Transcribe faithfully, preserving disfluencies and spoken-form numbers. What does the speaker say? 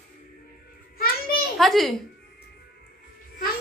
हम भी। हाँ जी। हम।